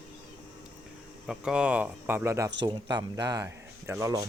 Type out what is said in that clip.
แล้วก็ปรับระดับสูงต่ำได้ เดี๋ยวเราลอง